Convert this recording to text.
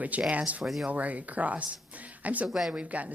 Which you asked for, the Old Rugged Cross. I'm so glad we've gotten to